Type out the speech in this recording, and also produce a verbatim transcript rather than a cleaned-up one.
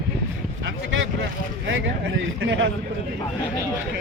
आमचे काय नाही का?